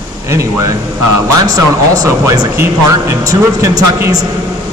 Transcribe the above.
Anyway, limestone also plays a key part in two of Kentucky's